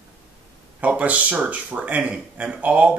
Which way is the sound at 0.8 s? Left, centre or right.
Right.